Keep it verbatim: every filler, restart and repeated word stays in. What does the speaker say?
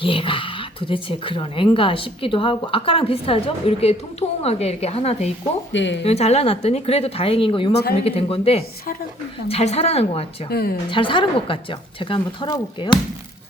얘가 도대체 그런 앤가 싶기도 하고 아까랑 비슷하죠? 이렇게 통통하게 이렇게 하나 돼 있고 네. 이걸 잘라놨더니 그래도 다행인 거 요만큼 이렇게 된 건데 살아 잘 살아난 것 같죠? 네. 잘 살은 것 같죠? 제가 한번 털어볼게요.